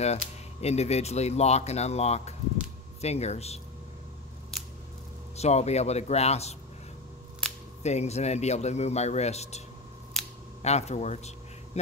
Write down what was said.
To individually lock and unlock fingers. So I'll be able to grasp things and then be able to move my wrist afterwards.